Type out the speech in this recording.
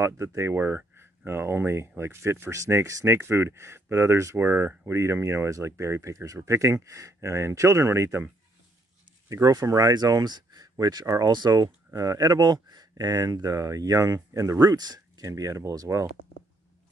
That they were only like fit for snake food, but others would eat them, you know, as like berry pickers were picking, and children would eat them. They grow from rhizomes, which are also edible, and the young and the roots can be edible as well.